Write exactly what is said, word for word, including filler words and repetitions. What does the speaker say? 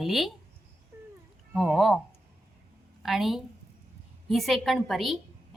हो. आणि ही सेकंड परी.